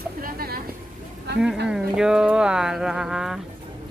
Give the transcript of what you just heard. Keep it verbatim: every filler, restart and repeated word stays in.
Hmm, yo alah.